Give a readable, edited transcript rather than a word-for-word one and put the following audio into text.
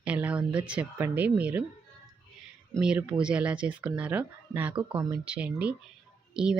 ఎలా ఉందో చెప్పండి. మీరు పూజ ఎలా చేసుకున్నారో నాకు కామెంట్ చేయండి. ఈ.